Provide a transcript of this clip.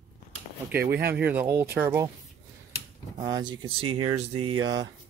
Okay, we have here the old turbo. As you can see, here's the